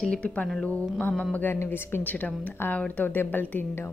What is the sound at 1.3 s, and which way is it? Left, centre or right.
Speech, left.